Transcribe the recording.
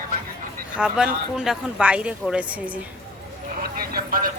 হাবান কুণ্ড এখন বাইরে করেছে, এই যে।